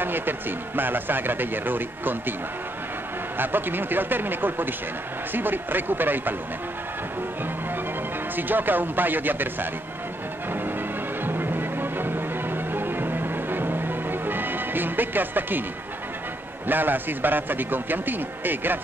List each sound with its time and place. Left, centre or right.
0.0 s speech: right
3.3 s speech: right
8.4 s speech: right
10.5 s music: right
16.6 s speech: right